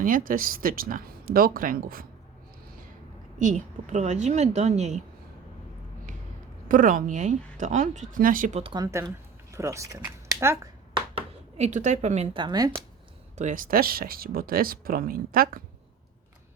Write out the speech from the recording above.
Nie? To jest styczna do okręgów. I poprowadzimy do niej promień, to on przecina się pod kątem prostym, tak? I tutaj pamiętamy, tu jest też 6, bo to jest promień, tak?